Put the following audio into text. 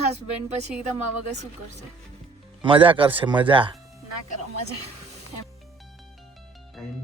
Husband પછી તમારા વગર શું કરશે? મજા કરશે, મજા. ના કરો મજા. ટાઈમ.